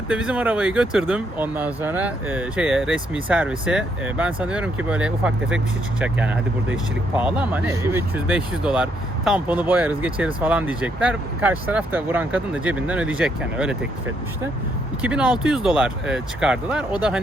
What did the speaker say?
Bizim arabayı götürdüm ondan sonra şeye, resmi servise. Ben sanıyorum ki böyle ufak tefek bir şey çıkacak yani. Hadi burada işçilik pahalı ama ne bileyim 300-500 dolar tamponu boyarız geçeriz falan diyecekler. Karşı taraf da vuran kadın da cebinden ödeyecek yani, öyle teklif etmişti. 2600 dolar çıkardılar. O da hani